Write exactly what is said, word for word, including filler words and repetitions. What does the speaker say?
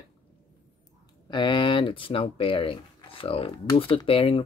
And it's now pairing. So Bluetooth pairing.